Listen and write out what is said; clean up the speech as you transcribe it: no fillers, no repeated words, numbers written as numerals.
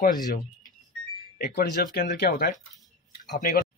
Reserve के अंदर क्या होता है, आपने एक।